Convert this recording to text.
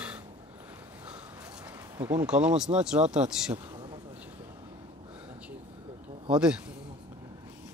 Bak onun kalamasını aç, rahat rahat iş yap. Hadi.